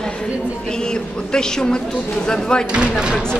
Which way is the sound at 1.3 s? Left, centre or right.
Centre.